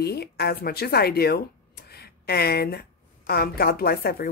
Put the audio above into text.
As much as I do. And God bless everyone.